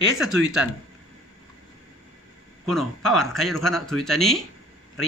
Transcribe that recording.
Eessa tuyxan? Kuno power ka jedhu kana tuyxanii.